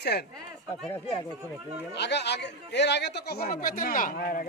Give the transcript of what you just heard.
কাছাকাছি এক বছর হতে গেল। এর আগে তো কখনো পেতেন না।